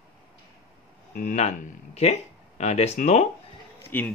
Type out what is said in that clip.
None. Okay, there's no in.